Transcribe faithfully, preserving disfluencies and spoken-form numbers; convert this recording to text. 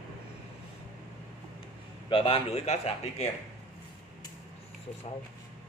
Rồi ba rưỡi có sạc đi kèm. Số sáu.